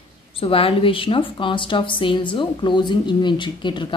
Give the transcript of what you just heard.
So valuation of cost of சேல்ஸும் closing inventory கேட்டிருக்காங்க.